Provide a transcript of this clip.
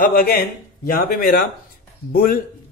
अब अगेन यहाँ पे मेरा बुल।